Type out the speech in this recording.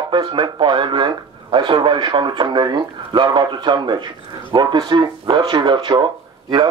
Պես մենք պահելու ենք այսօրվա իշխանություններին լարվածության մեջ, որպեսզի վերջ ի վերջո իրանք։